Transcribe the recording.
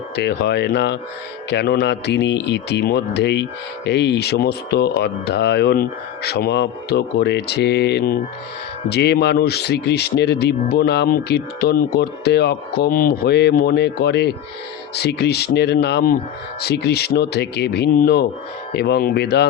করতে হয় না, কেননা তিনি ইতিমধ্যেই এই সমস্ত অধ্যয়ন সমাপ্ত করেছেন। যে মানুষ শ্রীকৃষ্ণের দিব্য নাম কীর্তন করতে অক্ষম হয়ে মনে করে শ্রীকৃষ্ণের নাম শ্রীকৃষ্ণ থেকে ভিন্ন এবং বেদান্ত।